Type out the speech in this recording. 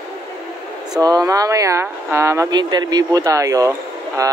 So mamaya, mag-interview po tayo.